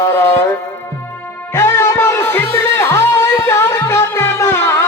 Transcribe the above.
এই আমার শীতলি হয় যার কাটে না।